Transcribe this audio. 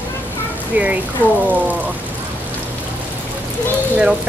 Very cool. Little